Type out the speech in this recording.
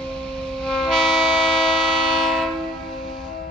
(no speech)